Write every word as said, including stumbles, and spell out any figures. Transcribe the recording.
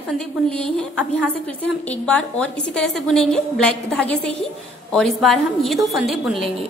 फंदे बुन लिए हैं। अब यहाँ से फिर से हम एक बार और इसी तरह से बुनेंगे ब्लैक धागे से ही, और इस बार हम ये दो फंदे बुन लेंगे।